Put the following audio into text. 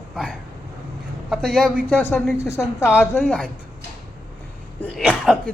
आहे. आता या विचारसरणीचे संत आजही आहेत. की.